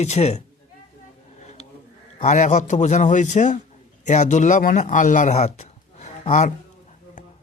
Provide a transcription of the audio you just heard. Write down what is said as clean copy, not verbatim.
হয়েছে। আর এক অর্থ বোঝানো হয়েছে ইয়াদুল্লাহ মানে আল্লাহর হাত। আর।